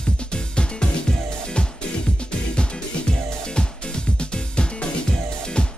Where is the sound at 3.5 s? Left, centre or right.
Left.